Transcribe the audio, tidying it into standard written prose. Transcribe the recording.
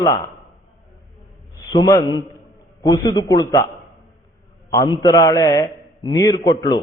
ಸುಮಂತ್ ಕುಸಿದು ಕುಳಿತ. ಅಂತರಾಳೆ ನೀರು ಕೊಟ್ಲು.